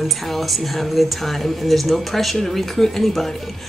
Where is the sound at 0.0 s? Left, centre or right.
Centre.